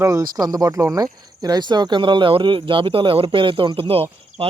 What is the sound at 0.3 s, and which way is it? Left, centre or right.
Speech, right.